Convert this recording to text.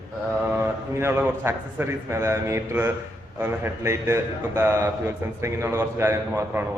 ഇങ്ങനെയുള്ള കുറച്ച് ആക്സസറീസിന്, അതായത് മീറ്റർ, അതുപോലെ ഹെഡ്ലൈറ്റ്, ഇപ്പം ഫ്യൂൽ സെൻസർ, ഇങ്ങനെയുള്ള കുറച്ച് കാര്യങ്ങൾക്ക് മാത്രമാണ്.